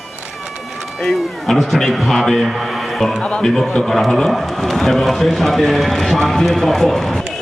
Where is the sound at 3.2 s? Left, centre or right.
Centre.